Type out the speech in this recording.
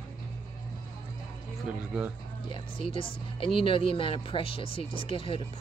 Feels good. Yeah, so you just, and you know the amount of pressure, so you just get her to